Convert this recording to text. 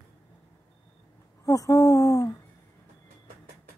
Koko.